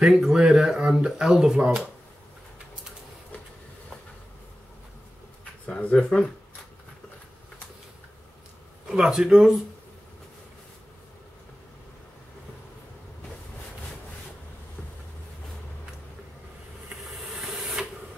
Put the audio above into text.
Pink Lady and elderflower. Sounds different. That it does.